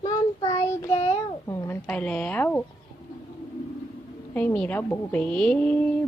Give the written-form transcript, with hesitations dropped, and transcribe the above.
มันไปแล้ว มันไปแล้ว ไม่มีแล้วโบเบ